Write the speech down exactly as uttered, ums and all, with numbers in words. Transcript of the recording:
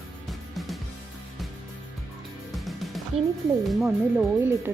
ഇനി ഫ്ലെയിം ഒന്ന് ലോയിലിട്ടിട്ട്.